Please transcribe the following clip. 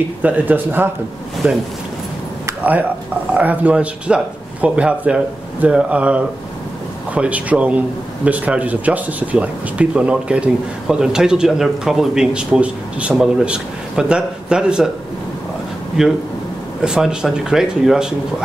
That it doesn't happen then? I have no answer to that. What we have there are quite strong miscarriages of justice, if you like, because people are not getting what they're entitled to and they're probably being exposed to some other risk. But that is if I understand you correctly, you're asking